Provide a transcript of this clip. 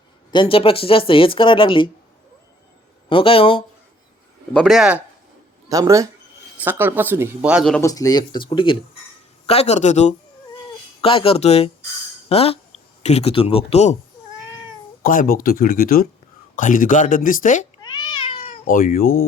त्यांच्यापेक्षा जास्त हेच करायला लागली. हो काय हो बाबड्या, थांब रे. सकाळपासून हे बाजूला बसले एकटंच. कुठे गेले? काय करतोय तू? काय करतोय? हा, खिडकीतून बघतो. काय बघतो खिडकीतून? खाली गार्डन दिसतंय. अयो.